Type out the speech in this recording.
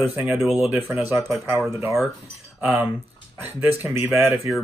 Another thing I do a little different is I play Power of the Dark. This can be bad if you're